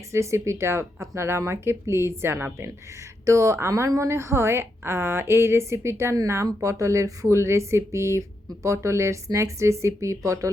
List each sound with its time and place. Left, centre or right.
0.1 s a woman's voice: right